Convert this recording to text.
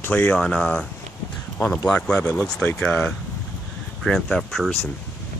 Play on the black web. It looks like Grand Theft Person.